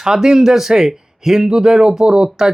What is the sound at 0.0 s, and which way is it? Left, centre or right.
Speech, right.